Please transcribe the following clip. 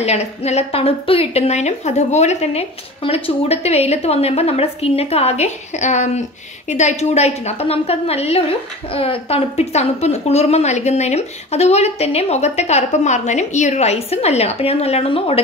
നല്ലതാണ്. നല്ല തണുപ്പ് കിട്ടുന്നതിനും അതുപോലെ തന്നെ നമ്മൾ ചൂടത്ത് വെയിലത്ത് വന്നു കഴിയുമ്പോൾ നമ്മുടെ സ്കിന്നൊക്കെ ആകെ ഇതായി ചൂടായിട്ടുണ്ട്. അപ്പം നമുക്കത് നല്ലൊരു തണുപ്പ് കുളിർമ നൽകുന്നതിനും അതുപോലെ തന്നെ മുഖത്തെ കറുപ്പ് മാറുന്നതിനും ഈ ഒരു റൈസ് നല്ലതാണ്. അപ്പം ഞാൻ നല്ലോണം ഒന്ന്